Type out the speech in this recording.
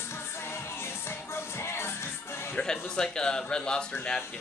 Your head looks like a Red Lobster napkin.